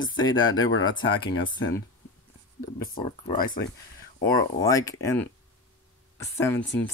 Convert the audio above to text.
Say that they were attacking us in before Christ, like, or like in 17th.